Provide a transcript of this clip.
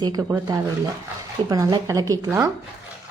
சேர்க்கக்கூட தேவையில்லை. இப்போ நல்லா கலக்கிக்கலாம்.